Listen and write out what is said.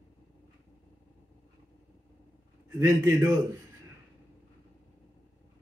22.